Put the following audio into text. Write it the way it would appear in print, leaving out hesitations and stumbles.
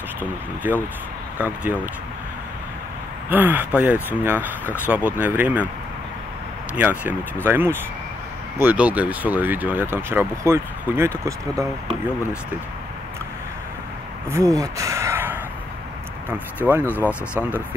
Что нужно делать, как делать. Появится у меня как свободное время. Я всем этим займусь. Будет долгое веселое видео. Я там вчера бухой, хуйней такой страдал. Ёбаный стыд. Вот. Там фестиваль назывался Сандер.